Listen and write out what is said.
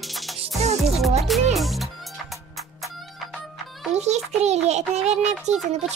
Что, животные? У них есть крылья, это, наверное, птицы, но почему?